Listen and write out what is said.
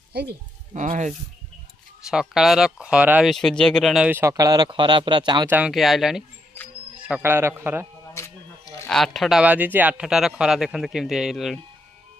ହେଇଛି। ହଁ, ହେଇଛି। ସକାଳର ଖରା ବି, ସୂର୍ଯ୍ୟ କିରଣ ବି, ସକାଳର ଖରା ପୁରା ଚାହୁଁ ଚାହୁଁକି ଆଇଲାଣି। ସକାଳର ଖରା, 8ଟା ବାଜିଛି, 8ଟାର ଖରା ଦେଖନ୍ତୁ କେମିତି ହେଇଗଲାଣି।